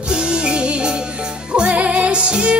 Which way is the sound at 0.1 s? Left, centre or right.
Right.